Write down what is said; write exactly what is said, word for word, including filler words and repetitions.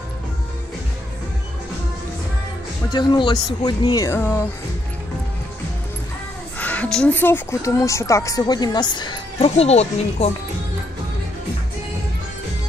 Одягнула сьогодні е, джинсовку, тому що так, сьогодні в нас прохолодненько.